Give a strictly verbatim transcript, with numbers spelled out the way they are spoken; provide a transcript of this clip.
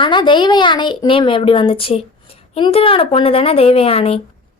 ஆனால் தெய்வ யானை நேம் எப்படி வந்துச்சு? இந்திரனோட பொண்ணு தானே தெய்வ யானை.